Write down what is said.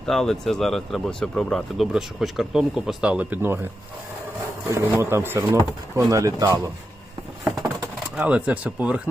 Це зараз треба все прибрати. Добре, що хоч картонку поставили під ноги, хоч воно там все одно поналітало. Але це все поверхнево.